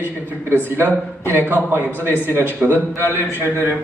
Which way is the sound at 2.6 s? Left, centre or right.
Left.